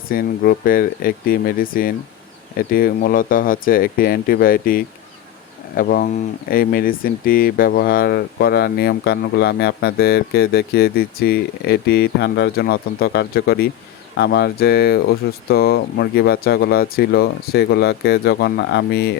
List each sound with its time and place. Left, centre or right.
0.1 s speech: left